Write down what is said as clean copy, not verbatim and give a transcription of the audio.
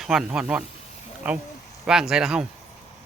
ฮ้อนฮ้อนฮ้อน เอา วางใส่ละเฮา